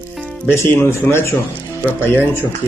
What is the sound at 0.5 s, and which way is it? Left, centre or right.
Speech, left.